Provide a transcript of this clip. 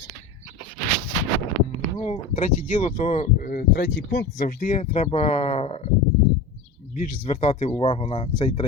Ну, третє діло, то третій пункт завжди треба більш звертати увагу на цей третій.